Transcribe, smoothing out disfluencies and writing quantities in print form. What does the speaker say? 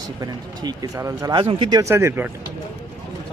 पर्यंत. ठीक आहे, चालेल चला. अजून किती दिवस चालेल प्लॉट?